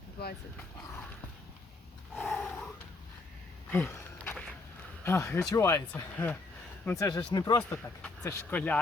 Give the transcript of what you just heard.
20. Відчувається. Ну це ж не просто так, це ж школяр.